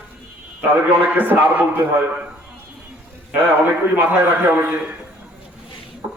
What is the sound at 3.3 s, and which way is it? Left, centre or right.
A man's voice, right.